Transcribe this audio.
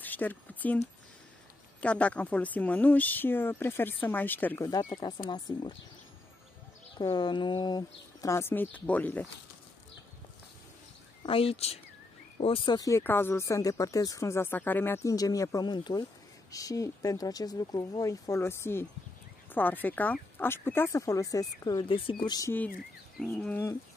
Șterg puțin, chiar dacă am folosit mănuși, prefer să mai șterg o dată ca să mă asigur că nu transmit bolile. Aici o să fie cazul să îndepărtez frunza asta care mi-atinge mie pământul și pentru acest lucru voi folosi foarfeca. Aș putea să folosesc, desigur, și